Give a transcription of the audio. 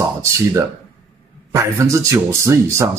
早期的90%以上。